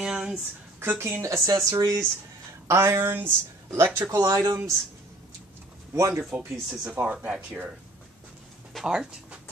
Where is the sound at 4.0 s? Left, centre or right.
Right.